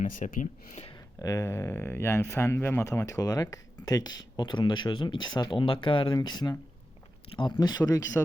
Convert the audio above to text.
Yapayım. Yani fen ve matematik olarak tek oturumda çözdüm. 2 saat 10 dakika verdim ikisine. 60 soruyu 2 saat.